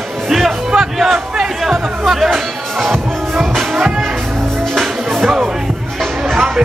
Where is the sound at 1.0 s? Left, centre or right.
Centre.